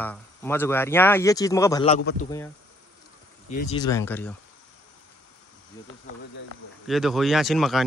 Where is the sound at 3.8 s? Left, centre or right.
Centre.